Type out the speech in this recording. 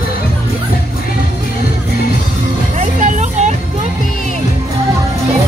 Liza, look, oh, Goofy.